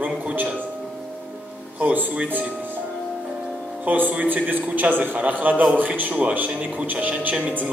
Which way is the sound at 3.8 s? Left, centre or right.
Right.